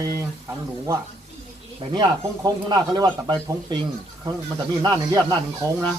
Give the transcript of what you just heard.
หางหนูอ่ะ แต่เนี่ยโค้งๆข้างหน้าเขาเรียกว่าตะไบพงปิงมันจะมีหน้าหนึ่งเรียบหน้าหนึ่งโค้งนะ